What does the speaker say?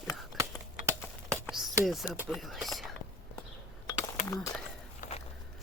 Так, все забилося. Ну,